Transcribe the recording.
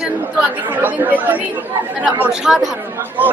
তো আগে কোনোদিন দেখিনি, মানে অসাধারণ।